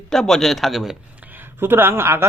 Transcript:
বজায় থাকবে। সুতরাং আগামী